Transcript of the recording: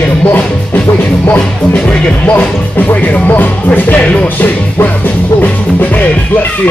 Them up, waking them up, breaking them up, breaking them up. Standing on shaky ground, too close to the edge. Bless the